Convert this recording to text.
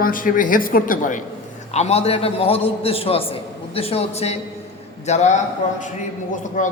কোরআন শরীফের হেফজ করতে পারে। আমাদের একটা মহৎ উদ্দেশ্য আছে। উদ্দেশ্য হচ্ছে যারা কোরআন শরীফ মুখস্থ করার।